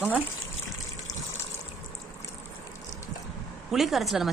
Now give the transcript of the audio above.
புளி கரைச்சலை நம்ம.